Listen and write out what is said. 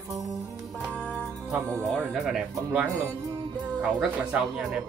Thom bộ gỗ này rất là đẹp, bóng loáng luôn, hậu rất là sâu nha anh em.